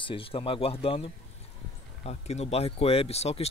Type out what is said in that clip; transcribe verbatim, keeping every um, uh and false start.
Seja, estamos aguardando aqui no bairro Coeb, só que